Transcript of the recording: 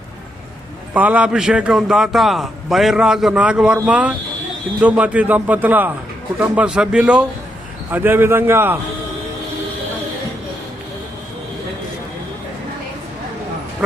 పాలాభిషేకం దాత బైర్రాజు నాగవర్మ, ఇందుమతి దంపతుల కుటుంబ సభ్యులు, అదేవిధంగా.